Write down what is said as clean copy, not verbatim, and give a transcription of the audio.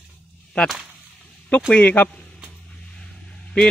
ตัด ทุกปีครับ ปี